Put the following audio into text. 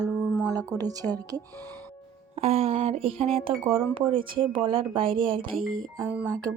আলুর মলা করেছে আর কি। আর এখানে এত গরম পড়েছে বলার বাইরে আর কি। আমি মাকে।